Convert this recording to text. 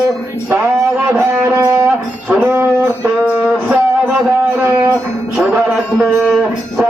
సావధాన సుమూర్తే సావధాన శుభలగ్నే.